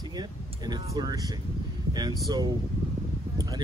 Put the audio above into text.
It and it flourishing. And so I